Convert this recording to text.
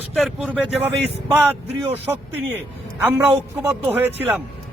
আগস্টের পূর্বে যেভাবে ইস্পাত দৃঢ় শক্তি নিয়ে আমরা ঐক্যবদ্ধ হয়েছিলাম,